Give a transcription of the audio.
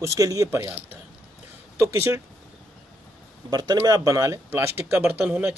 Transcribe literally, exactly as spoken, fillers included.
उसके लिए पर्याप्त है। तो किसी बर्तन में आप बना लें, प्लास्टिक का बर्तन होना।